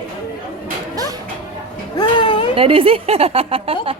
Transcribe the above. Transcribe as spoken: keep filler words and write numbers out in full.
ไหนดูสิ